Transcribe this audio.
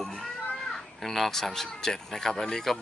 ข้างนอก 37 นะครับ อันนี้ก็